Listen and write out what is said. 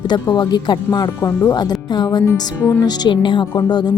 ದಪ್ಪವಾಗಿ cut ಮಾಡಿಕೊಂಡು ಅದನ್ನು ಒಂದು ಸ್ಪೂನಷ್ಟು ಎಣ್ಣೆ ಹಾಕ್ಕೊಂಡು ಅದನ್ನು.